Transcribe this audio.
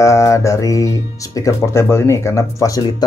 dari speaker portable ini, karena fasilitas.